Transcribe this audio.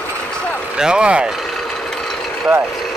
Давай. Так.